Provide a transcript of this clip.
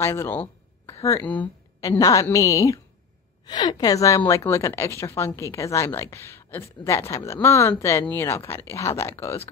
My little curtain and not me, because I'm like looking extra funky because I'm like, it's that time of the month and you know kind of how that goes.